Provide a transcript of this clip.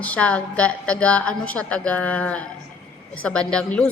Siya, taga ano siya, taga sa bandang Luzon.